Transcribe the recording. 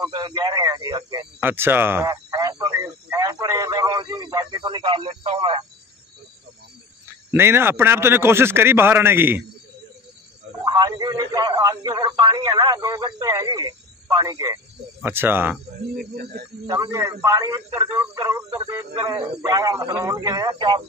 गहरे हैं जी आगे। अच्छा। है तो रेत है बाबू जी, गाड़ी तो निकाल लेता हूँ मैं। नहीं ना, अपने आप तो कोशिश करी बाहर आने की। हाँ जी, आगे फिर पानी है ना, दो गड्ढे हैं जी पानी के। अच्छा। समझे, पानी इधर से उधर, उधर से इधर जाएगा, मतलब उनके क्या।